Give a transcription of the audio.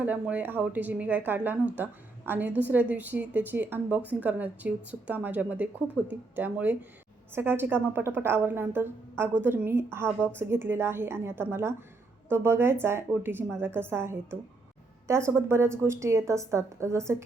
झाल्यामुळे हा OTG मी काय काढला नव्हता आणि दुसऱ्या दिवशी त्याची अनबॉक्सिंग करण्याची उत्सुकता माझ्यामध्ये खूप होती. त्यामुळे सकाळची कामं पटापट आवरल्यानंतर अगोदर मी हा बॉक्स घेतलेला आहे आणि आता मला तो बघायचा आहे OTG माझा कसा आहे तो. त्यासोबत बऱ्याच गोष्टी येत असतात, जसं की.